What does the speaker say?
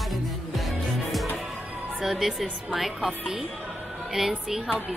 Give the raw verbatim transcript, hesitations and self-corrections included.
So this is my coffee, and then seeing how busy.